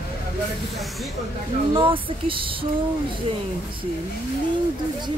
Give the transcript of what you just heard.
Nossa, que show, gente! Lindo demais!